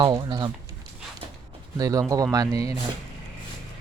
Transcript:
นะครับ โดยรวมก็ประมาณนี้นะครับ